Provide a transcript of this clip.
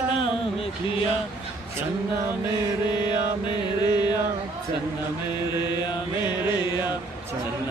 नाम किया, चन्ना मेरे आ मेरे आ, चन्ना मेरे आ मेरे आ, चन्ना।